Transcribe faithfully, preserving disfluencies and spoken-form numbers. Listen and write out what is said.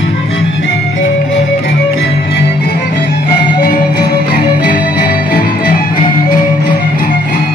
(no speech)